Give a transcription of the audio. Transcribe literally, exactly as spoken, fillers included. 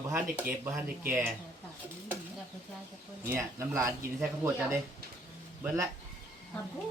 บ่ทันได้เก็บบ่ทันได้แก่ เนี่ยน้ำลานกินใส่ข้าวโพดจ้ะเด้ เบิดละ